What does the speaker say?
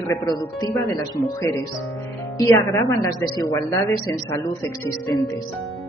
Reproductiva de las mujeres y agravan las desigualdades en salud existentes.